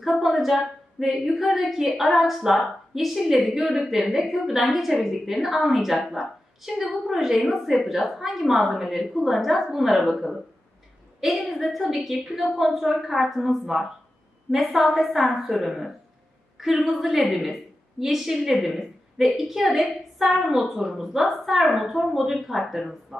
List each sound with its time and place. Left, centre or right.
0.0 s a woman's voice: centre